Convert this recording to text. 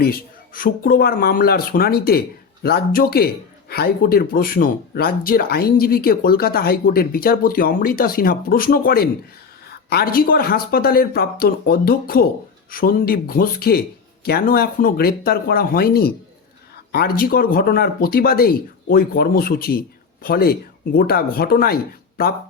শুক্রবার মামলার শুনানিতে রাজ্যকে হাইকোর্টের প্রশ্ন। রাজ্যের আইনজীবীকে কলকাতা হাইকোর্টের বিচারপতি অমৃতা সিনহা প্রশ্ন করেন, আরজিকর হাসপাতালের প্রাক্তন অধ্যক্ষ সন্দীপ ঘোষকে কেন এখনও গ্রেপ্তার করা হয়নি? আরজিকর ঘটনার প্রতিবাদেই ওই কর্মসূচি। ফলে গোটা ঘটনায় প্রাপ্ত।